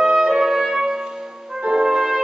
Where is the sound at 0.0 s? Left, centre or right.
Centre.